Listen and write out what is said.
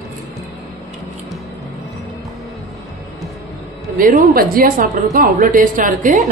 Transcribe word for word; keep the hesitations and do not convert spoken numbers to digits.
வெறும் பஜ்ஜியாக சாப்பிட்றதுக்கும் அவ்வளோ டேஸ்ட்டாக இருக்குது.